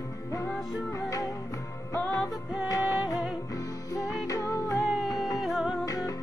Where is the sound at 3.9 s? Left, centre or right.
Left.